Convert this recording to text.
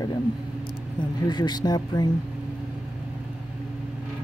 Right in. And here's your snap ring.